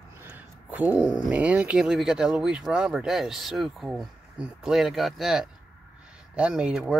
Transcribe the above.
Cool, man. I can't believe we got that Luis Robert. That is so cool. I'm glad I got that. That made it work.